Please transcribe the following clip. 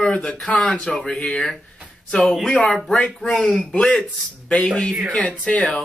The Conch over here. So we are Breakroom Blitz, baby, if you can't tell.